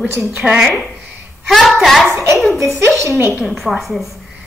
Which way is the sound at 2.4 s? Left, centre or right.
Centre.